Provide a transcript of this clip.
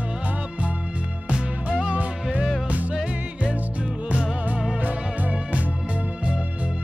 Oh, girl, say yes to love.